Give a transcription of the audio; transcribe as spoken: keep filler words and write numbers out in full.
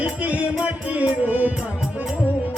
మట్టి రూపము.